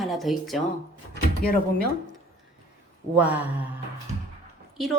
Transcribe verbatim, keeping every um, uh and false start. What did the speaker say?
하나 더 있죠. 열어보면 와, 일 호.